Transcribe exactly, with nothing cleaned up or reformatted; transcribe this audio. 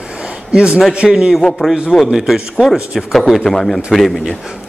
И значение его производной, то есть скорости в какой-то момент времени,